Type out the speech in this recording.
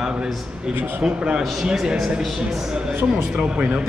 Ele compra X e recebe X. Só mostrar o painel.